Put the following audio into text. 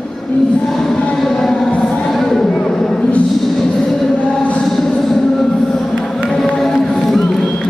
Isaac Taira, Assalto. E terceiro lugar, Gildas Cruz, Apocalipse.